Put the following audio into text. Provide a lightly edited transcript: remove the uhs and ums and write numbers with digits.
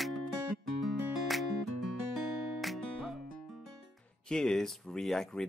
Here is React.